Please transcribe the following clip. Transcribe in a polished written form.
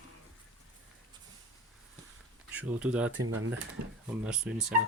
Şu otu da atayım ben de. Onlar suyunu içene.